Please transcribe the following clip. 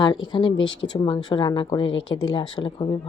আর এখানে বেশ কিছু মাংস রান্না করে রেখে দিলে আসলে খুবই।